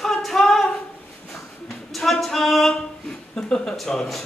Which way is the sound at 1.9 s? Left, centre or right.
Centre.